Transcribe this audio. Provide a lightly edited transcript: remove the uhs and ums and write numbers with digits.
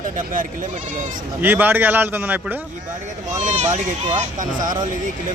76 కిలోమీటర్లు వస్తుంది. ఈ బాడిగ ఎలా వెళ్తుందన్న ఇప్పుడు? ఈ బాడిగ అయితే మామూలుగా అయితే బాడిగ ఎక్కువ, కానీ సార్ వాళ్ళు ఇది.